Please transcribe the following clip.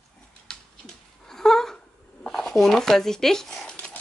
Bruno, vorsichtig.